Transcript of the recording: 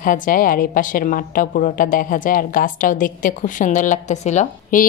যায়, আর এই পাশের মাঠটাও পুরোটা দেখা যায়, আর গাছটাও দেখতে খুব সুন্দর লাগতেছিল।